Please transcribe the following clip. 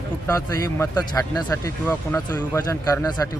कुणाचंही मतं छाटण्यासाठी किंवा कुणाचं विभाजन करण्यासाठी.